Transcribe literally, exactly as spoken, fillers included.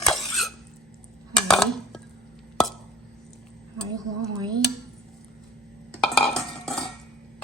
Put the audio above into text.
หอย หอยหัวหอย